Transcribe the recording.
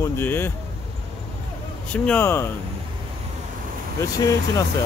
온지 10년 며칠 지났어요.